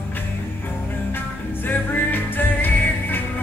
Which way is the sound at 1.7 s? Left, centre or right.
Left.